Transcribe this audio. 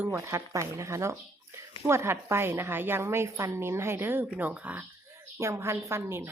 งวดถัดไปนะคะเนาะ งวดถัดไปนะคะ ยังไม่ฟันเน้นให้เด้อพี่น้องค่ะ ยังพันฟันเน้น